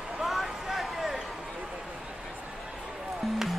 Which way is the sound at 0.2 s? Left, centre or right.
Centre.